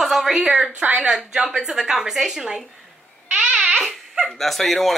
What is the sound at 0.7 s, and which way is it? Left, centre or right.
Speech, right.